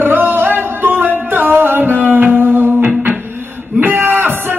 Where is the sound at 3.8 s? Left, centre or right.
Right.